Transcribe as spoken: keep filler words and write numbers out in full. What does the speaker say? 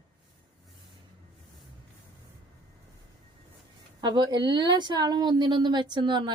അപ്പോൾ എല്ലാ ഷാളും ഒന്നിനൊന്ന് മെച്ചെന്ന് പറഞ്ഞാൽ.